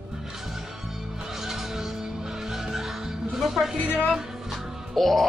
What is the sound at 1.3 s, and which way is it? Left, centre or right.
Music, centre.